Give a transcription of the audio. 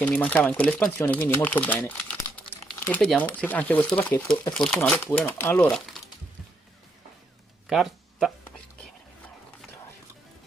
Che mi mancava in quell'espansione, quindi molto bene. E vediamo se anche questo pacchetto è fortunato oppure no. Allora, carta, perché me ne mettono al contrario?